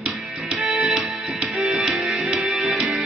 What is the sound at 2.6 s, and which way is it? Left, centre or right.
Music, centre.